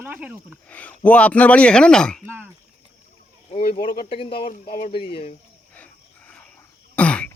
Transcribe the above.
ও আপনার বাড়ি এখানে না? ওই বড় কাঠটা কিন্তু আবার আবার বেরিয়ে যাবে।